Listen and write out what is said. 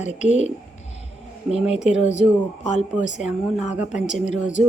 వారికి మేమైతే ఈరోజు పాలు పోసాము. నాగపంచమి రోజు.